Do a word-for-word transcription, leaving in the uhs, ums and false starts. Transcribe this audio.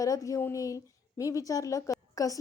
परत घेऊन येईल. मी विचारलं, कसलं?